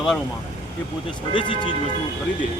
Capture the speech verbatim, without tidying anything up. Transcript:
તહેવારોમાં એ પોતે સ્વદેશી ચીજ વસ્તુઓ ખરીદે.